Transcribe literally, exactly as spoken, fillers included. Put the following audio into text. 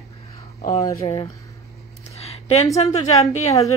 और टेंशन तो जानती है हस्बैंड।